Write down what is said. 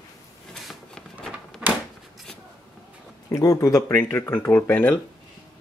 Go to the printer control panel.